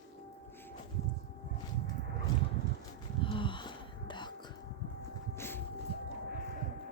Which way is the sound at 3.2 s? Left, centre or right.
Centre.